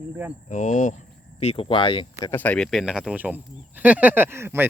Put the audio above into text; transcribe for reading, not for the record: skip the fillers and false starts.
1 เดือน โอ้ปีกว่าๆเองแต่ก็ใส่เบ็ดเป็นนะครับท่านผู้ชม ไม่